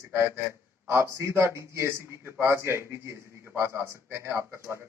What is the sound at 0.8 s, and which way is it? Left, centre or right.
A man's voice, right.